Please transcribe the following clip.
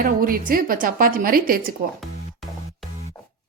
நேரம் ஊறிடுச்சு. இப்போ சப்பாத்தி மாதிரி தேய்ச்சிக்குவோம்.